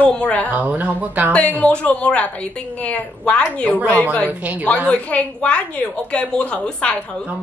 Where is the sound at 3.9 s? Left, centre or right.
Centre.